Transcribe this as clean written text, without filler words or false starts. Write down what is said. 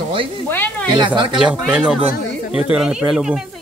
Bueno, Y esos pelos, vos. Y estos grandes pelos, vos.